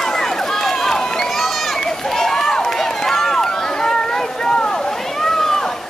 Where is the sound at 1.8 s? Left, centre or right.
Centre.